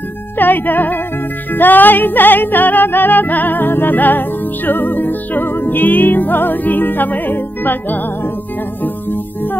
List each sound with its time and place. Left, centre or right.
0.4 s music: left